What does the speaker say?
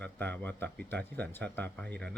Vātapittādisañjātā bāhirajjhattupaddavā,